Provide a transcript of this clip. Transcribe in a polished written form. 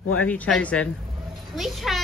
What have you chosen? We chose.